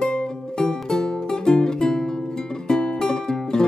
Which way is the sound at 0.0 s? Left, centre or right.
Left.